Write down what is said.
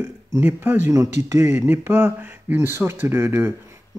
N'est pas une entité, n'est pas une sorte de